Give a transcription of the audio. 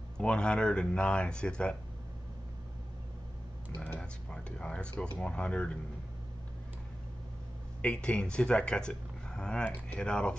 109. See if that. Nah, that's probably too high. Let's go with 118. See if that cuts it. All right, hit auto.